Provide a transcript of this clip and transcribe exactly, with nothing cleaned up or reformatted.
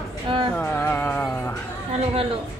Ah, Ah. Halo-halo.